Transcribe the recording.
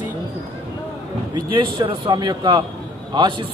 విఘ్నేశ్వర స్వామి యొక్క ఆశీస్సు.